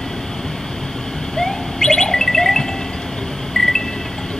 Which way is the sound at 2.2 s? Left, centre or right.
Centre.